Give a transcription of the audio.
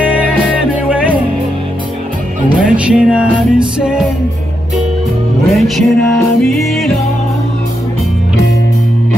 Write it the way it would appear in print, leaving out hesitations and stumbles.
Everywhere. Where can I be safe? Where can I belong?